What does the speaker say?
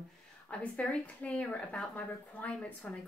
I was very clear about my requirements when I